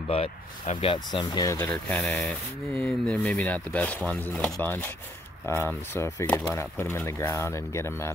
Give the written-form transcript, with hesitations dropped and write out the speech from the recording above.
But I've got some here that are kind of, they're maybe not the best ones in the bunch. So I figured why not put them in the ground and get them out.